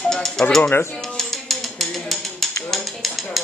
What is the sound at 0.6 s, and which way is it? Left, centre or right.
Speech, left.